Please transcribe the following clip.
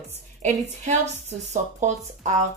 And it helps to support our